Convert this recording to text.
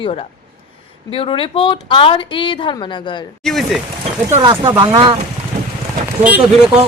Bureau report, RE Dharmanagar. কি হয়েছে? এই তো রাস্তা ভাঙা, চলতে ফিরে।